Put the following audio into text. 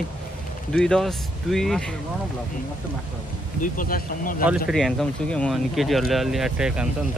2:10, 2 2:50सम्म। अलि फेरि ह्यान्डसम छु कि म, अनि केटीहरूले अलि एट्र्याक्ट हान्छ नि त।